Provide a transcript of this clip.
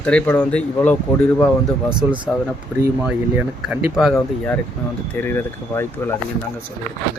திரைப்படம் வந்து இவ்வளோ கோடி ரூபாய் வந்து வசூல் சாதனை புரியுமா இல்லையான்னு கண்டிப்பாக வந்து யாருக்குமே வந்து தெரிகிறதுக்கு வாய்ப்புகள் அதிகம் தாங்க சொல்லியிருக்காங்க.